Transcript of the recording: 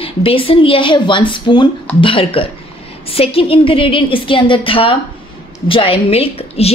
बेसन लिया है 1 स्पून भरकर। सेकंड इंग्रेडिएंट इसके अंदर था ड्राई मिल्क। ये